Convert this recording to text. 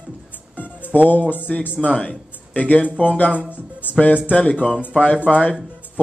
469. Again, Fongang space Telecom 55.